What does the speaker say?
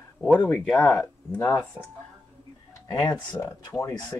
What do we got? Nothing. Ansa, 26.